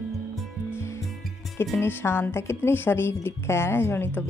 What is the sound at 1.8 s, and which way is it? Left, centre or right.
A woman's voice, left.